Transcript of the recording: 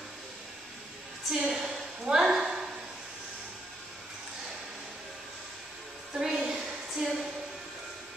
2, 1. 3, 2.